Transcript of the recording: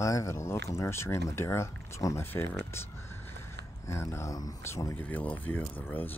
Live at a local nursery in Madera. It's one of my favorites. And just want to give you a little view of the roses.